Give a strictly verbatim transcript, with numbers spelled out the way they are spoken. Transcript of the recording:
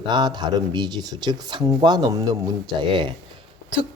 나 다른 미지수, 즉 상관없는 문자에 특.